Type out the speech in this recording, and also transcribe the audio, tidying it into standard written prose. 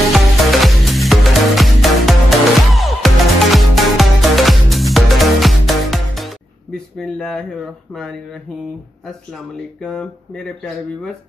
बिस्मिल्लाहिर्रहमानिर्रहीम। अस्सलाम वालेकुम मेरे प्यारे व्यूअर्स।